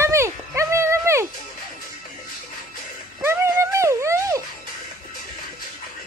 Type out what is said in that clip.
Come here, come here, come here. Come here, come here, come here.